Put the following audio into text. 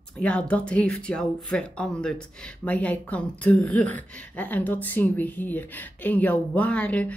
Ja, dat heeft jou veranderd. Maar jij kan terug. En dat zien we hier. In jouw ware